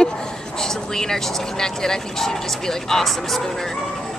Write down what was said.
She's a leaner, she's connected. I think she would just be like awesome spooner.